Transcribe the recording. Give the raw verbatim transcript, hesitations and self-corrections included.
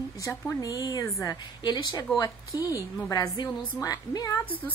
Japonesa. Ele chegou aqui no Brasil nos meados dos